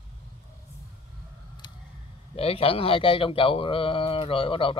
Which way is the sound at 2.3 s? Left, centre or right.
Left.